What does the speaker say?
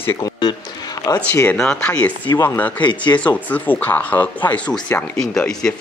些公司，而且呢，他也希望呢可以接受支付卡和快速响应的一些。